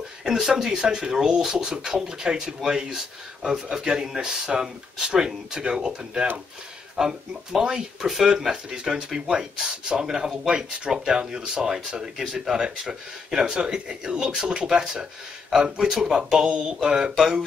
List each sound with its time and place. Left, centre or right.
0.2 s speech: centre
15.9 s speech: centre